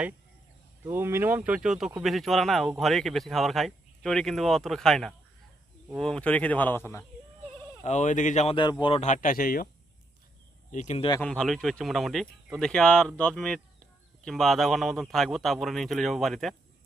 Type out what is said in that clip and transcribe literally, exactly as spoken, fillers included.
তো মিনিমাম চড়ছে, তো খুব বেশি চড়া না, ও ঘরে বেশি খাবার খায়, চড়ি কিন্তু ও অতটা খায় না, ও চড়ি খেতে ভালোবাসে না। আর ওইদিকে যে আমাদের বড় ঢাকটা আছে, এইও এই কিন্তু এখন ভালোই চড়ছে মোটামুটি। তো দেখি আর দশ মিনিট কিংবা আধা ঘন্টা মতন থাকবো, তারপরে নিয়ে চলে যাবো বাড়িতে।